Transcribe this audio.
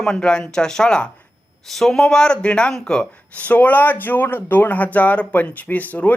मंडळांच्या शाळा सोमवार दिनांक 16 जून 2025 रोजी.